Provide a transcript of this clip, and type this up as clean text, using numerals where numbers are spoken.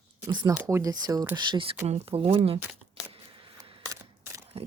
Знаходяться у рашистському полоні.